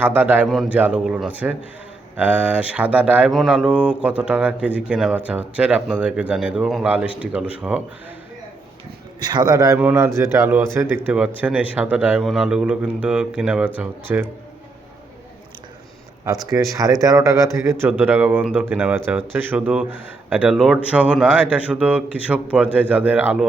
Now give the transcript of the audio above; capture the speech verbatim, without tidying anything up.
সাদা ডায়মন্ড যে আলুগুলো আছে, সাদা ডায়মন্ড আলু কত টাকা কেজি কেনা বেচা হচ্ছে এটা আপনাদেরকে জানিয়ে দেবো, এবং লাল স্টিক আলু সহ সাদা ডায়মন্ড আর যেটা আলু আছে দেখতে পাচ্ছেন, এই সাদা ডায়মন্ড আলুগুলো কিন্তু কেনা বেচা হচ্ছে আজকে সাড়ে তেরো টাকা থেকে চোদ্দো টাকা পর্যন্ত কেনা বেচা হচ্ছে। শুধু এটা লোড সহ না, এটা শুধু কৃষক পর্যায়ে যাদের আলু।